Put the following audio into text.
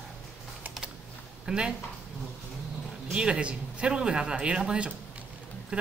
근데 이해가 되지? 세로로 다르다. 얘를 한번 해줘. 그.